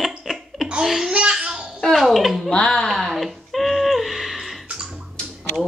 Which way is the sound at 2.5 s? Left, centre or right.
Centre.